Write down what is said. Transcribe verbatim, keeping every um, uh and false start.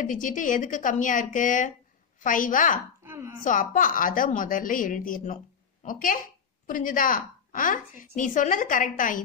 Digit எதுக்கு கம்மியா இருக்கு? ஃபைவா? ஆமா. ஸோ அப்போ அதை முதல்ல எழுதிடணும். ஓகே, புரிஞ்சுதா? ஆ, நீ சொன்னது கரெக்ட் தான்.